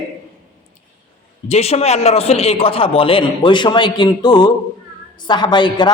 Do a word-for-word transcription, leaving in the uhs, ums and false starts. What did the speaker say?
যে সময় আল্লাহ রসুল এই কথা বলেন, ওই সময় কিন্তু সাহাবাইকরা।